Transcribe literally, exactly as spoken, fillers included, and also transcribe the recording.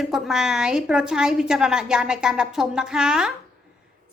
กฎหมายโปรดใช้วิจารณญาณในการรับชมนะคะ